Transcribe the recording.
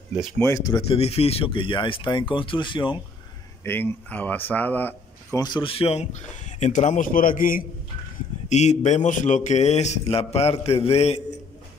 Les muestro este edificio que ya está en construcción, en avanzada construcción. Entramos por aquí y vemos lo que es la parte de